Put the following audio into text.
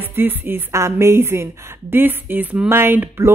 This is amazing. This is mind-blowing.